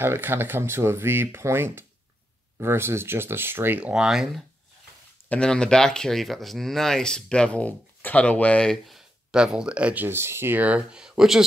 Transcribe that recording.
Have it kind of come to a V point versus just a straight line. And then on the back here, you've got this nice beveled cutaway, beveled edges here, which is